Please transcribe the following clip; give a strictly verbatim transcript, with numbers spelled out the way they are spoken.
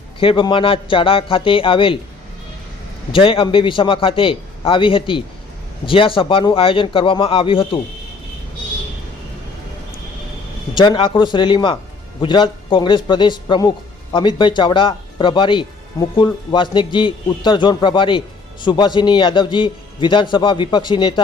ખેડબ્રહ્માના ચાડા ખાતે આવેલ જય અંબે વિસામા ખાતે આવી હતી, જ્યાં સભાનું આયોજન કરવામાં આવ્યું હતું. જન આક્રોશ રેલીમાં ગુજરાત કોંગ્રેસ પ્રદેશ પ્રમુખ અમિતભાઈ ચાવડા, પ્રભારી મુકુલ વાસનિકજી, ઉત્તર ઝોન પ્રભારી સુભાષિની યાદવજી, વિધાનસભા વિપક્ષી નેતા.